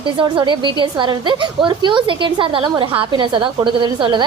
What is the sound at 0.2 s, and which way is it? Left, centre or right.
A woman's voice, centre.